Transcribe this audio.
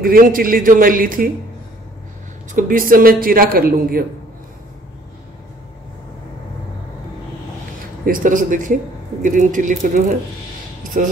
Green chilli जो मैं ली थी उसको बीच से मैं चीरा कर लूँगी। अब इस तरह से देखिए ग्रीन चिल्ली को जो है इस तरह से।